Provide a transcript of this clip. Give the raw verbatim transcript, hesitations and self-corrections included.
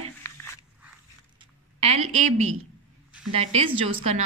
L A B, that is जो उसका नाम।